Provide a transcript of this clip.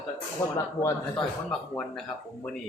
คนมักม่วน นายต้อยคนมักม่วนนะครับ ผมมื้อนี้